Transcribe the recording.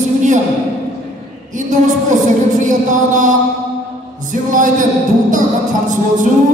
Union Indoor Sports Secretary atana zirlai ten duh tak an thlan chhuah chu.